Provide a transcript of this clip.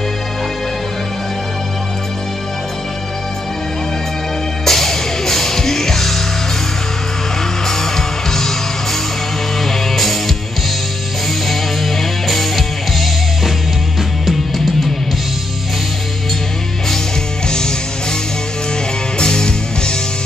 (no speech)